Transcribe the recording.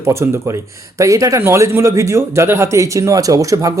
পছন্দ করে। তাই এটা একটা নলেজমূলক ভিডিও, যাদের হাতে এই চিহ্ন আছে অবশ্যই ভাগ্য।